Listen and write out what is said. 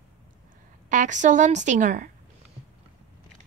Excellent singer.